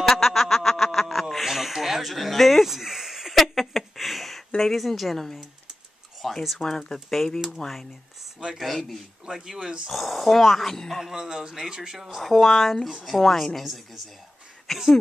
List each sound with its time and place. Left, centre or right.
0.0 s a sound: centre
4.6 s a woman's voice: centre
9.2 s speech: centre
9.8 s speech: centre
11.1 s speech: centre
12.2 s a woman's voice: centre
14.7 s speech: centre